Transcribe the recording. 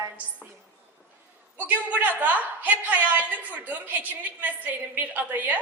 Öğrencisiyim. Bugün burada hep hayalini kurduğum hekimlik mesleğinin bir adayı.